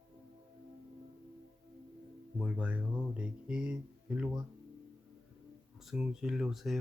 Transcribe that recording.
뭘 봐요, 우리 애기? 일로 와. 옥순공주 일로 오세요.